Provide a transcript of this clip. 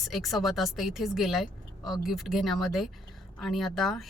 1-1.25 तास तर इथेच गेलाय गिफ्ट घेण्यामध्ये. आणि आता.